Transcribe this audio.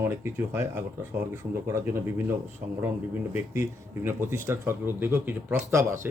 অনেক কিছু হয়। আগরতলা শহরকে সুন্দর করার জন্য বিভিন্ন সংগঠন, বিভিন্ন ব্যক্তি, বিভিন্ন প্রতিষ্ঠান, সরকারের উদ্যোগেও কিছু প্রস্তাব আসে।